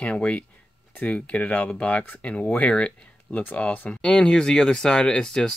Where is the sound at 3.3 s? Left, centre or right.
Left.